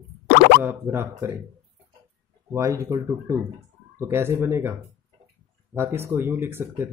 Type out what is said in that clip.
2 का आप ग्राफ करें y equal to 2, तो कैसे बनेगा? आप इसको यूँ लिख सकते।